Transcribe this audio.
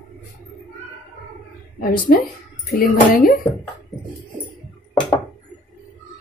अब इसमें फिलिंग भरेंगे।